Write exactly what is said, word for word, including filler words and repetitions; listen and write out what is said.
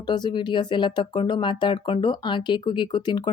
Photos, videos ಎಲ್ಲ ತಕ್ಕೊಂಡು, ಮಾತಾಡಿಕೊಂಡು, ಕೇಕು ಗೀಕು ತಿನ್ಕೊಂಡು.